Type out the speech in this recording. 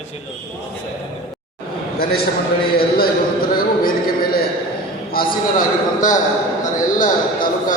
ಗಣೇಶ ಮಂಡಳಿಯ ಎಲ್ಲ ಯುವಕರಿಗೂ, ವೇದಿಕೆ ಮೇಲೆ ಆಸೀನರಾಗಿರುವಂಥ ನನ್ನ ಎಲ್ಲ ತಾಲೂಕಾ.